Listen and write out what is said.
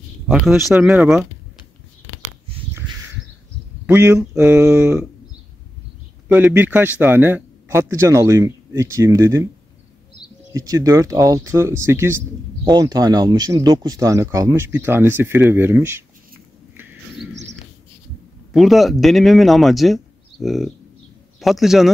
Arkadaşlar merhaba. Bu yıl böyle birkaç tane patlıcan alayım, ekeyim dedim. 2, 4, 6, 8, 10 tane almışım. 9 tane kalmış. Bir tanesi fire vermiş. Burada denememin amacı patlıcanın